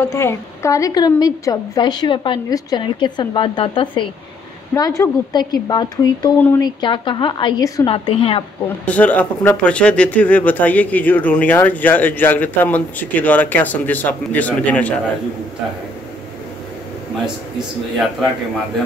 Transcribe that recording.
है। कार्यक्रम में जब वैश्य व्यापार न्यूज चैनल के संवाददाता से राजू गुप्ता की बात हुई तो उन्होंने क्या कहा, आइए सुनाते हैं आपको। सर, आप अपना परिचय देते हुए बताइए कि जो रौनियार जागरूकता मंच के द्वारा क्या संदेश आप देश में देना चाह रहे हैं। राजू गुप्ता है। मैं इस यात्रा के माध्यम